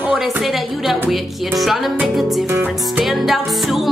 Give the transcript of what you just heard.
Oh, they say that you that weird kid trying to make a difference, stand out too.